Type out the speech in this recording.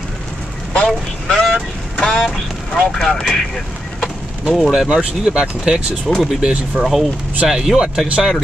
Bolts, nuts, pumps, all kind of shit. Lord have mercy, you get back from Texas, we're going to be busy for a whole Saturday. You ought to take a Saturday.